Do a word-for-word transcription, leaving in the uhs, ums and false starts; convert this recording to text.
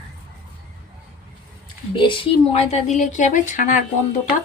বেশি ময়দা দিলে কী হবে, ছানার গন্ধটা।